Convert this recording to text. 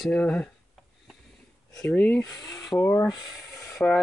2, 3, 4, 5.